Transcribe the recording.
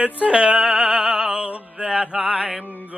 It's hell that I'm